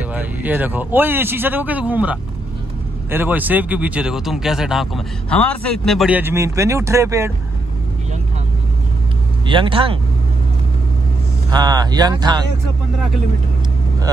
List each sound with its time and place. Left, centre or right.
0.0 s speech: centre
9.5 s speech: centre
11.5 s speech: centre